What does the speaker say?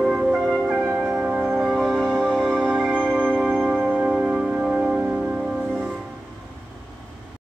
(no speech)